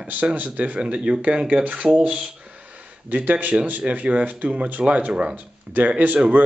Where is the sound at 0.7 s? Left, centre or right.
Right.